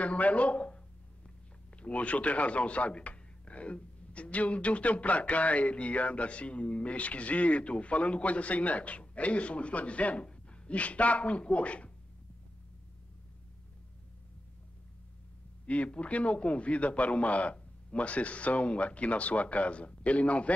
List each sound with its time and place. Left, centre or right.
0.0 s speech: left
1.8 s speech: left
10.2 s a sound: left
10.7 s speech: left
15.6 s speech: left